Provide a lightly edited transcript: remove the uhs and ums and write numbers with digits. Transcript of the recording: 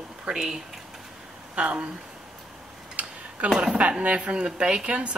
Pretty, got a lot of fat in there from the bacon, so